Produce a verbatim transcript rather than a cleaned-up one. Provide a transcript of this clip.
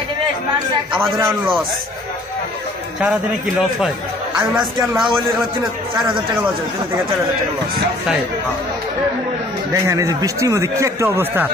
আমাদের এখন লস। সারাদিনে কি লস হয়? আমি আজকে না হলে এখানে তিন চার হাজার টাকা লস হয়, তিন থেকে চার হাজার টাকা লস। তাই দেখেন এই যে বৃষ্টির মধ্যে কি একটা অবস্থা।